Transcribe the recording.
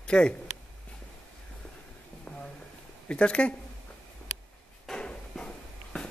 Que? Estás que?